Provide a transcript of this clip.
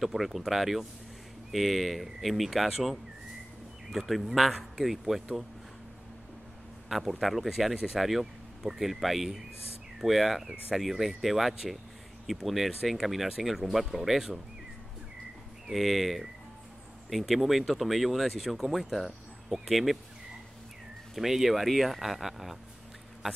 Por el contrario, en mi caso, yo estoy más que dispuesto a aportar lo que sea necesario porque el país pueda salir de este bache y encaminarse en el rumbo al progreso. ¿En qué momento tomé yo una decisión como esta? ¿O qué me llevaría a